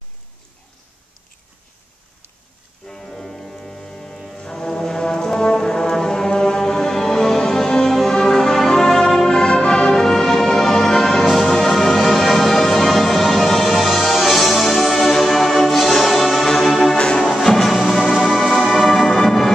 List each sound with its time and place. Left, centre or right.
2.8 s music: centre
4.4 s brass instrument: centre
8.1 s music: centre
16.6 s brass instrument: centre
16.9 s music: centre